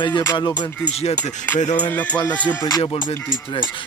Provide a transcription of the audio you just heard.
Me lleva los 27, pero en la espalda siempre llevo el 23.